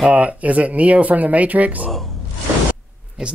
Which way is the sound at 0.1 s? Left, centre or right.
Right.